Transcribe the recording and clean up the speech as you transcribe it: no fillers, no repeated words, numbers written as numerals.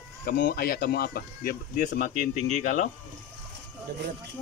Kamu ayat kamu apa? Dia semakin tinggi kalau Dia berat.